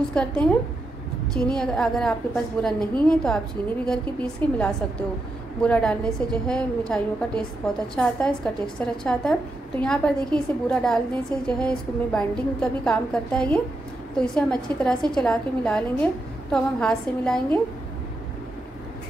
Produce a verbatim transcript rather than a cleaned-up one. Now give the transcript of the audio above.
करते हैं। चीनी अगर, अगर आपके पास बूरा नहीं है तो आप चीनी भी घर की पीस के मिला सकते हो। बूरा डालने से जो है मिठाइयों का टेस्ट बहुत अच्छा आता है, इसका टेक्सचर अच्छा आता है। तो यहाँ पर देखिए इसे बूरा डालने से जो है इसको में बाइंडिंग का भी काम करता है ये। तो इसे हम अच्छी तरह से चला के मिला लेंगे। तो अब हम हाथ से मिलाएंगे।